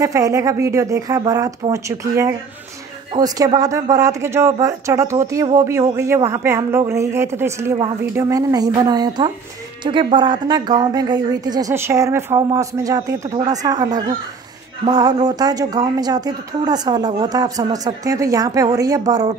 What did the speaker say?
पहले का वीडियो देखा, बारात पहुंच चुकी है। उसके बाद में बारात के जो चढ़त होती है वो भी हो गई है। वहाँ पे हम लोग नहीं गए थे तो इसलिए वहाँ वीडियो मैंने नहीं बनाया था, क्योंकि बारात ना गांव में गई हुई थी। जैसे शहर में फार्म हाउस में जाती है तो थोड़ा सा अलग माहौल होता है, जो गांव में जाती है तो थोड़ा सा अलग होता है, आप समझ सकते हैं। तो यहाँ पे हो रही है।